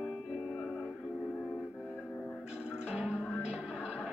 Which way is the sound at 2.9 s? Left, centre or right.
Centre.